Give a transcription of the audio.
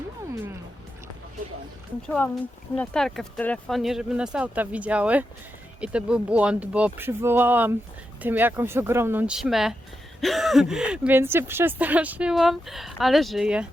Włączyłam latarkę w telefonie, żeby nas auta widziały. I to był błąd, bo przywołałam tym jakąś ogromną ćmę. Więc się przestraszyłam, ale żyję.